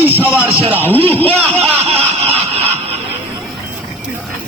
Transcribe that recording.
সবার সেরা।